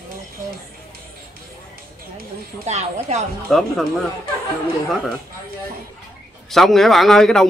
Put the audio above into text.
Tàu quá trời. Tóm xong nó không vô hết rồi. Xong rồi các bạn ơi, cái đầu.